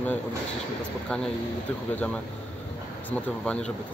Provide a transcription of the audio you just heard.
My odwróciliśmy to spotkanie i do Tychów jedziemy zmotywowani, żeby to